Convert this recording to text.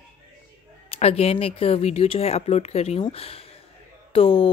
Again एक video जो है अपलोड कर रही हूँ। तो।